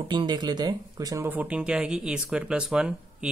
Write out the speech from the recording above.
14 देख लेते हैं। क्वेश्चन नंबर 14 क्या है कि a square plus 1, a।